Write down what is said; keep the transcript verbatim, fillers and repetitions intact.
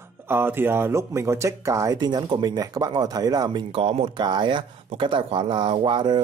À, thì à, lúc mình có check cái tin nhắn của mình này, các bạn có thể thấy là mình có một cái một cái tài khoản là Water.